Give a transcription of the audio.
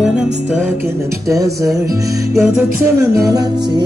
When I'm stuck in the desert, you're the Tylenol I take.